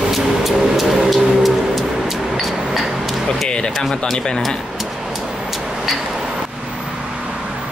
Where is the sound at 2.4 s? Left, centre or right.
Centre.